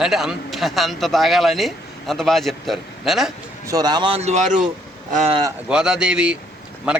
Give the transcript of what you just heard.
అంటే అంత అంత తాగాలని అంత బాగా చెప్తారు నానా. సో రామానుజులు వారు గోదాదేవి మన.